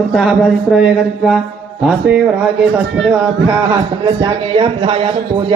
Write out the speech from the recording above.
తాస్మేవ రాగే సస్పతివాభ్యాः సంలస్యాగ్నేయాం నిధాయాసం పూజ.